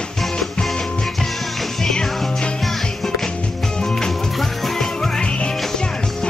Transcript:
Dancing tonight.